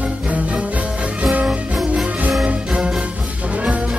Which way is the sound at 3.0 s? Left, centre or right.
Right.